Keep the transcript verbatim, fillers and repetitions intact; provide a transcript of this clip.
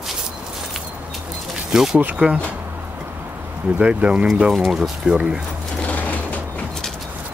Стеклышко, видать, давным-давно уже сперли.